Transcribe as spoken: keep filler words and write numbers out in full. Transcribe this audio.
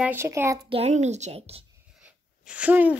Gerçek hayat gelmeyecek. Şunu.